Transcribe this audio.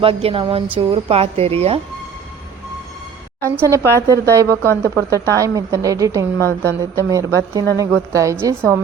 ಬಗ್ಗೆ ನಾವು ಒಂಚೂರು ಪಾತೆರಿಯ. ಅಂಚನೆ ಪಾತೆರ್ದ ಬೊಕ್ಕ ಒಂತೆ ಪೊರ್ತ ಟೈಮ್ ಇತ್ತಂಡ ಎಡಿಟಿಂಗ್ ಮಲ್ತೊಂದಿತ್ತೆ. ಮೇರ್ ಬತ್ತಿನನೆ ಗೊತ್ತಾಯ್ಜಿ. ಸೊ.